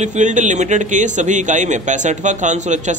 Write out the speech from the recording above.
Field limited के सभी इकाई में 65वां खान सुरक्षा।